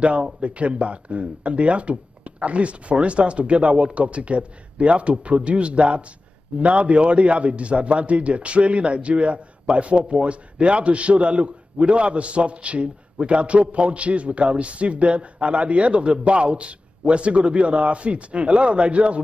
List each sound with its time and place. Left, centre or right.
0.0 s a man's voice: right